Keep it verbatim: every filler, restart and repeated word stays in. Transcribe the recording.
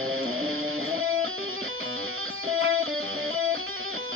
(no speech)